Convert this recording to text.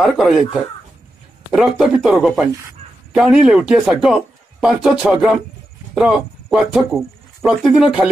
କରାଯାଇଥାଏ। ରକ୍ତପିତ୍ତ ରୋଗ ପାଇଁ କାଣି ଲେଉଟିଆ ଶାଗ 5-6 ଗ୍ରାମର କ୍ୱାଥକୁ ପ୍ରତିଦିନ ଖାଲି।